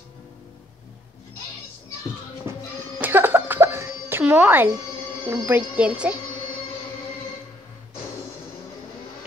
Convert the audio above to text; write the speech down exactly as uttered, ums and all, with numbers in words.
Come on, break dancer.